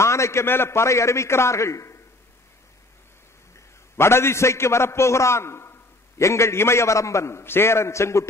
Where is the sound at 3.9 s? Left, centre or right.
Left.